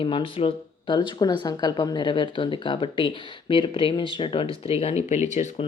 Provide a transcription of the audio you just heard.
మనసులో తలుచుకున్న సంకల్పం నెరవేరుతుంది. కాబట్టి మీరు ప్రేమించినటువంటి స్త్రీ కానీ పెళ్లి చేసుకున్న.